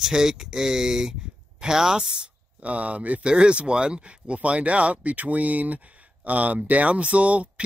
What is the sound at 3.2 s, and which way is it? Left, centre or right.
Speech, right.